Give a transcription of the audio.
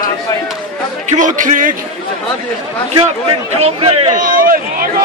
Come on, Craig! Captain Comrie!